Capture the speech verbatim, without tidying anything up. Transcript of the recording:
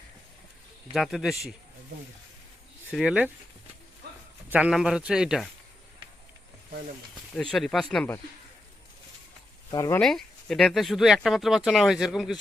জাতে দেশি। একদম। সিরিয়ালের চার নাম্বার হচ্ছে এটা। ছয় নম্বর। সরি, পাঁচ নাম্বার। তার মানে এটাতে শুধু একটা মাত্র বাচ্চা না হয়েছে, এরকম কিছু।